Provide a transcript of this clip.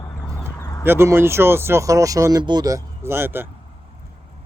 Я думаю, нічого з цього хорошого не буде, знаєте.